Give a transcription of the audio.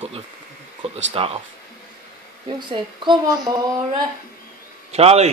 Cut the start off. You say, come on, Laura. Charlie!